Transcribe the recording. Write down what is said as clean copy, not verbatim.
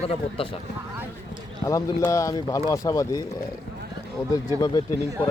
কতটা প্রত্যাশা? আলহামদুলিল্লাহ, আমি ভালো আশাবাদী। ওদের যেভাবে ট্রেনিং করা।